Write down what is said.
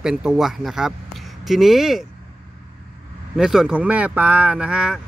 เป็นตัวนะครับ ทีนี้ ในส่วนของแม่ปลานะฮะ